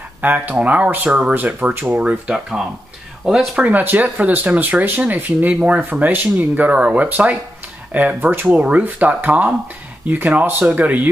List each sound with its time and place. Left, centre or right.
0.2 s speech: right; by 3.6 s centre
3.6 s speech: right